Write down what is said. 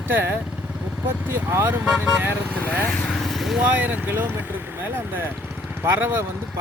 36 மணி நேரத்தில் 3000 கிலோமீட்டருக்கு மேலே அந்த பறவை வந்து.